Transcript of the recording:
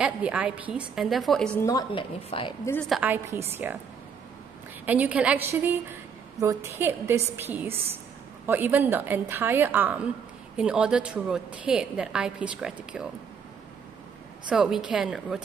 At the eyepiece and therefore is not magnified. This is the eyepiece here. And you can actually rotate this piece or even the entire arm in order to rotate that eyepiece graticule. So we can rotate.